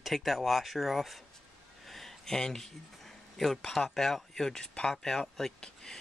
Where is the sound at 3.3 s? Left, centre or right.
Centre.